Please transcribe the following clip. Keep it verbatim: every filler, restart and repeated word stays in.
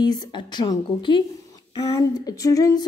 A trunk, okay. And children's.